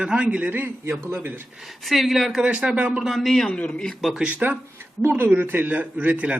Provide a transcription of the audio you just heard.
Hangileri yapılabilir? Sevgili arkadaşlar, ben buradan neyi anlıyorum ilk bakışta? Burada üretilen